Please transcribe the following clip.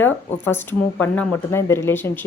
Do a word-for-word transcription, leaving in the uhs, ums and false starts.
First move பண்ணால் மட்டும்தான் இந்த ரிலேஷன்ஷிப்.